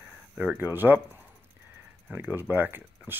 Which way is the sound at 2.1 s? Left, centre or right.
Right.